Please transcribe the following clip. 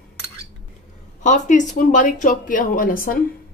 Half tea spoon बारीक chop किया हुआ लहसुन।